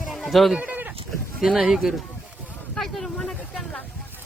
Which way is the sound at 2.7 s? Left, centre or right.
Centre.